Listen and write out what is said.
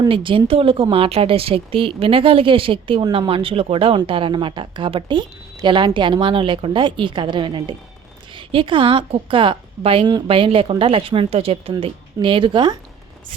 కొన్ని జంతువులకు మాట్లాడే శక్తి, వినగలిగే శక్తి ఉన్న మనుషులు కూడా ఉంటారన్నమాట. కాబట్టి ఎలాంటి అనుమానం లేకుండా ఈ కథను వినండి. ఇక కుక్క భయం లేకుండా లక్ష్మణుడితో చెప్తుంది, నేరుగా.